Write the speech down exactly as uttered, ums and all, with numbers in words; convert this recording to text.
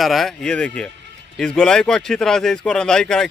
जा रहा है। ये देखिए, इस गोलाई को अच्छी तरह से इसको रंधाई करा।